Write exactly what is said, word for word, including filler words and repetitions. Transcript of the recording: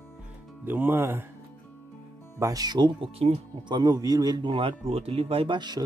Deu uma... Baixou um pouquinho. Conforme eu viro ele de um lado pro outro, ele vai baixando.